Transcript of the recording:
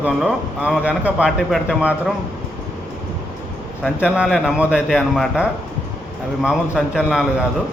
ఆమె కనుక పార్టీ పెడితే మాత్రం సంచలనాలే నమోదవుతాయి అన్నమాట. అవి మామూలు సంచలనాలు కాదు.